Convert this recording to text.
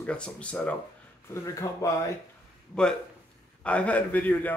We got something set up for them to come by. But I've had a video down.